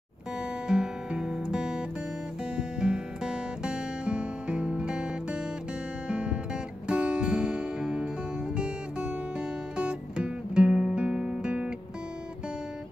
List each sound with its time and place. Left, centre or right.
0.4 s guitar: centre
2.5 s music: centre
6.0 s guitar: centre